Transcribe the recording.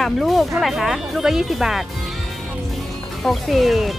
3 ลูกเท่าไหร่คะ ลูกละ20 บาท 60